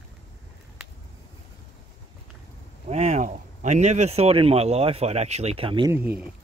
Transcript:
Wow, I never thought in my life I'd actually come in here.